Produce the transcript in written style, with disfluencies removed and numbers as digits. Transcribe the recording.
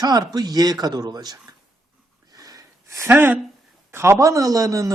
Çarpı y kadar olacak. Sen taban alanını